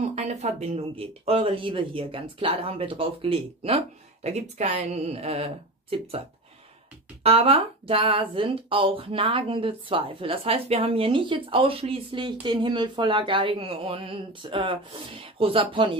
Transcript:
Um eine Verbindung geht. Eure Liebe hier, ganz klar, da haben wir drauf gelegt, ne? Da gibt es keinen Zipzap. Aber da sind auch nagende Zweifel. Das heißt, wir haben hier nicht jetzt ausschließlich den Himmel voller Geigen und rosa Pony.